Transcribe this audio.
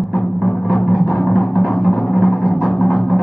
(no speech)